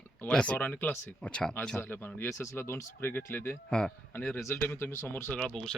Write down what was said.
Y power आणि classic. आज झाल्या पण SS ला दोन स्प्रे घेतले ते आणि रिझल्ट मी तुम्ही समोर सगळा बघू शकता.